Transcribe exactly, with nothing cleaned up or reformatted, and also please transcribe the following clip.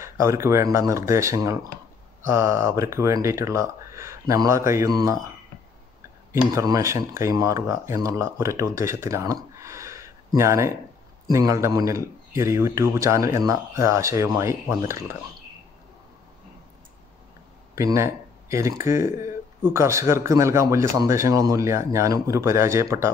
അവർക്ക് വേണ്ട നിർദ്ദേശങ്ങൾ, അവർക്ക് വേണ്ടിയിട്ടുള്ള നമ്മളാൽ കഴിയുന്ന ഇൻഫർമേഷൻ കൈമാറുക എന്നുള്ള ഒരൊറ്റ ഉദ്ദേശത്തിലാണ് ഞാൻ നിങ്ങളുടെ മുന്നിൽ ഈ ഒരു യൂട്യൂബ് ചാനൽ എന്ന ആശയവുമായി വന്നിട്ടുള്ളത്. പിന്നെ എനിക്ക് കർഷകർക്ക് നൽകാൻ വലിയ സന്ദേശങ്ങളൊന്നുമില്ല. ഞാനും ഒരു പരാജയപ്പെട്ട.